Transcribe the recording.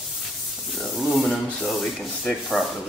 The aluminum so it can stick properly.